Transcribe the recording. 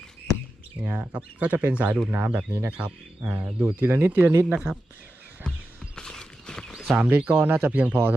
นี่ฮะก็จะเป็นสายดูดน้ำแบบนี้นะครับ ดูดทีละนิดทีละนิดนะครับ3 ลิตรก็น่าจะเพียงพอ